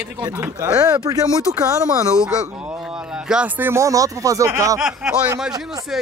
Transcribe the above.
É tudo caro. É, porque é muito caro, mano. Eu gastei mó nota pra fazer o carro. Ó, imagina você.